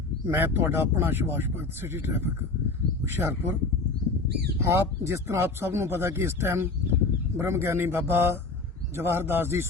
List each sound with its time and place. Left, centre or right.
0.3 s speech: right
4.6 s speech: right